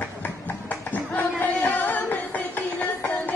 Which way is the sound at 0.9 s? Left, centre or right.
Left.